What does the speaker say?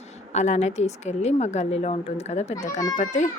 అలానే తీసుకెళ్ళి మా గల్లీలో ఉంటుంది కదా పెద్ద గణపతి.